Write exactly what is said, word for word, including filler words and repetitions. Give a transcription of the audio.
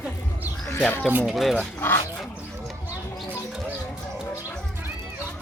แสบจมูกเลยว่ะ